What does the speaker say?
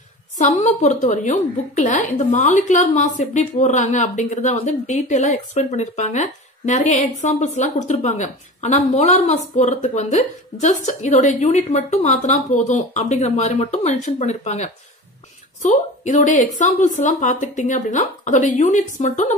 சம்மை பொறுத்தவரையும் புக்ல இந்த மாலிகுலர் மாஸ் எப்படி போடுறாங்க அப்படிங்கறத வந்து டீட்டெயிலா எக்ஸ்பிளைன் பண்ணிருப்பாங்க. நிறைய எக்ஸாம்பிள்ஸ் எல்லாம் கொடுத்திருப்பாங்க. ஆனா மோலார் மாஸ் போடுறதுக்கு வந்து ஜஸ்ட் இதோட யூனிட் மட்டும் மாத்தினா போதும் அப்படிங்கிற மாதிரி மட்டும் மென்ஷன் பண்ணிருப்பாங்க. சோ இதோட எக்ஸாம்பிள்ஸ் எல்லாம் பாத்துக்கிட்டீங்க அப்படின்னா அதோட யூனிட்ஸ் மட்டும் நம்ம